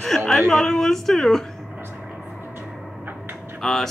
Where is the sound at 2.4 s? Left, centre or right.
Right.